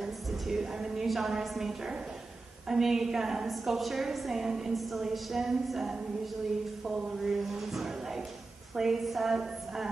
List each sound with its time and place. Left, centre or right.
0.0 s a woman's voice: centre